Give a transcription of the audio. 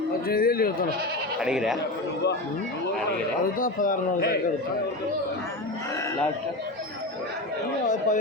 18,000 చెబుతున్నా. అడిగిరా? అడిగిరా? అడుగుతా, 16.5 దగ్గర అడుగుతున్నా. లాస్ట్?